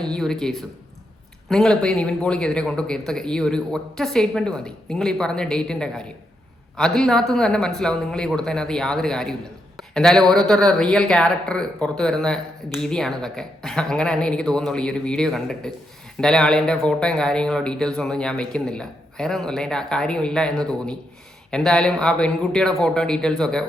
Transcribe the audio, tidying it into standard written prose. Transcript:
ഈ ഒരു കേസ് നിങ്ങളിപ്പോൾ ഈ നിവിൻ പോളിക്കെതിരെ കൊണ്ട് കേട്ട ഈ ഒരു ഒറ്റ സ്റ്റേറ്റ്മെൻറ്റ് മതി. നിങ്ങൾ ഈ പറഞ്ഞ ഡേറ്റിന്റെ കാര്യം അതിനകത്തുനിന്ന് തന്നെ മനസ്സിലാവും നിങ്ങൾ ഈ കൊടുത്തതിനകത്ത് യാതൊരു കാര്യമില്ലെന്ന്. എന്തായാലും ഓരോരുത്തരുടെ റിയൽ ക്യാരക്ടർ പുറത്തു വരുന്ന രീതിയാണ് ഇതൊക്കെ. അങ്ങനെ തന്നെ എനിക്ക് തോന്നുന്നുള്ളൂ ഈ ഒരു വീഡിയോ കണ്ടിട്ട്. എന്തായാലും ആളിന്റെ ഫോട്ടോയും കാര്യങ്ങളോ ഡീറ്റെയിൽസോ ഒന്നും ഞാൻ വെക്കുന്നില്ല, വേറെ ഒന്നുമില്ല, അതിന്റെ കാര്യമില്ല എന്ന് തോന്നി. എന്തായാലും ആ പെൺകുട്ടിയുടെ ഫോട്ടോ ഡീറ്റെയിൽസും ഒക്കെ.